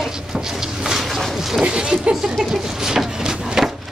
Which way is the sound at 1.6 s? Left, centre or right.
Centre.